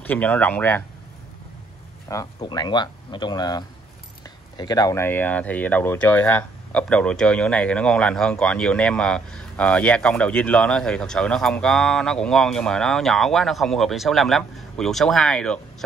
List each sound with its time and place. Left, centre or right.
0.0 s speech: centre
2.0 s speech: centre